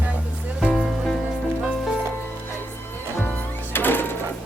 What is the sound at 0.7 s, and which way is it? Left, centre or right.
Music, centre.